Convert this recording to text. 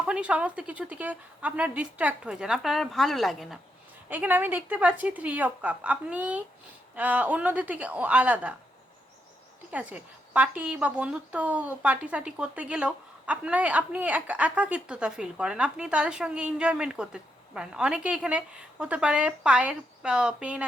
তখনই সমস্ত কিছু থেকে আপনার ডিস্ট্র্যাক্ট হয়ে যান, আপনার আর ভালো লাগে না। এখানে আমি দেখতে পাচ্ছি three of cup, আপনি অন্যদের থেকে আলাদা, ঠিক আছে? পার্টি বা বন্ধুত্ব পার্টি সার্টি করতে গেলেও আপনি একাকিত্বতা ফিল করেন, আপনি তাদের সঙ্গে এনজয়মেন্ট করতে পারেন। অনেকে এখানে হতে পারে পায়ের পেন।